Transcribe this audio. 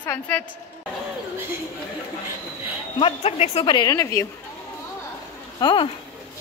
Sunset मजाको देख्छ उपर, हेर न भ्यू हो।